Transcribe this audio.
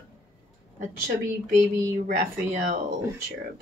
A chubby baby Raphael cherub.